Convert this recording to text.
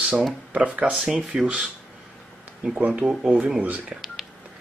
Para ficar sem fios enquanto ouve música.